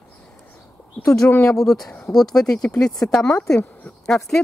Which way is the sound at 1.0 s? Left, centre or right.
Left.